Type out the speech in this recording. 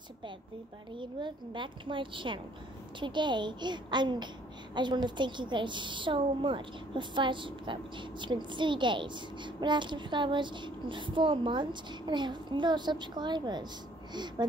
What's up, everybody, and welcome back to my channel. Today, I just want to thank you guys so much for 5 subscribers. It's been 3 days. My last subscribers been 4 months, and I have no subscribers. But